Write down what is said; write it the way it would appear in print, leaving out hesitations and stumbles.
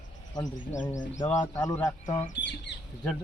પણ દવા ચાલુ રાખતા રિઝલ્ટ.